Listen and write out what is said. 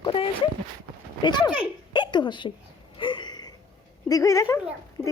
কোথায় আছে? পেয়েছো? এই তো হর্ষই। দীর্ঘই দেখো।